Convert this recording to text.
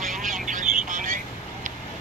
Road, I'm first responder.